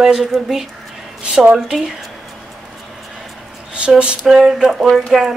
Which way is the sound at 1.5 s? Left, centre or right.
Centre.